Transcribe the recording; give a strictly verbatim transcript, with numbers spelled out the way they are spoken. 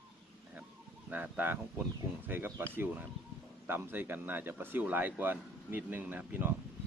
นะครับหน้าตาของป่นกุ้งใส่กับปลาซิวนะครับตำใส่กันน่าจะปลาซิวหลายกว่านิดนึงนะครับพี่น้อง